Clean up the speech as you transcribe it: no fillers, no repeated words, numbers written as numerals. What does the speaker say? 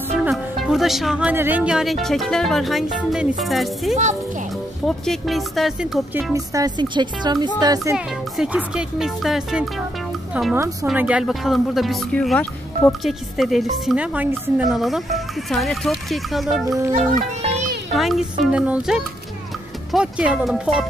Sinem. Burada şahane rengarenk kekler var. Hangisinden istersin? Pop kek. Pop kek mi istersin? Top kek mi istersin? Kekstra mı istersin? 8 kek mi istersin? Tamam. Sonra gel bakalım, burada bisküvi var. Pop kek istedi Elif Sinem. Hangisinden alalım? Bir tane top kek alalım. Hangisinden olacak? Pop kek alalım. Pop.